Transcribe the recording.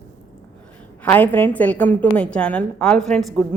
Hi friends, welcome to my channel. All friends, good.